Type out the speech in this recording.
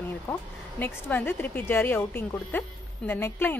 பண்ணியிருக்கோம். நெக்ஸ்ட் வந்து திருப்பி ஜரி அவுட்டிங் கொடுத்து இந்த நெக்லைன்.